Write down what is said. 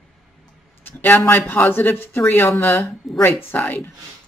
and my positive 3 on the right side.